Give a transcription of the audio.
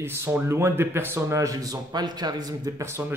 Ils sont loin des personnages, ils n'ont pas le charisme des personnages.